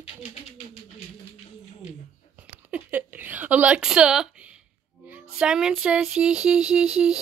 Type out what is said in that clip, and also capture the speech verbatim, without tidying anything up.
Alexa. Simon says he he he he.